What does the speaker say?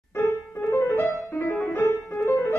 (no speech)